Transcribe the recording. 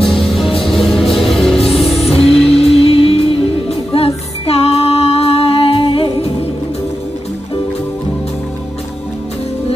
See the sky.